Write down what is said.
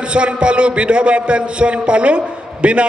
Pension পালো, বিধৱা pension পালো, বিনা।